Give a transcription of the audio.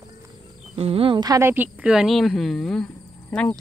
ถ้าได้พริกเกลือนี่ นั่ง